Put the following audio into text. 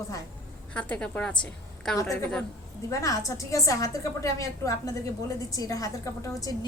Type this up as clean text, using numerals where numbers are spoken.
কোথায়? হাতে কাপড় আছে কাউন্টারের হাতের কাপড় দিবে না? আচ্ছা ঠিক আছে, হাতের কাপড়টা আমি একটু আপনাদেরকে বলে দিচ্ছি। এটা হাতের কাপড়টা হচ্ছে।